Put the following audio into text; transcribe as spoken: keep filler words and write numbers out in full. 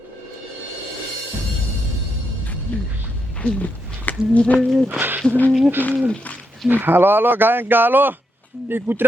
હાલો હાલો ગાય ગા હાલો, એ કૂતરા.